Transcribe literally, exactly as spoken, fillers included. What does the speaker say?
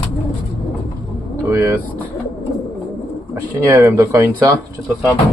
Tu jest. Właściwie nie wiem do końca, czy to sam.